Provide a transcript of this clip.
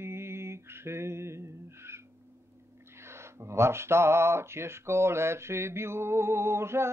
Krzyż. W warsztacie, szkole czy biurze.